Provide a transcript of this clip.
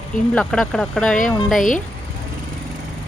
ఇండ్లు అక్కడక్కడక్కడే ఉన్నాయి.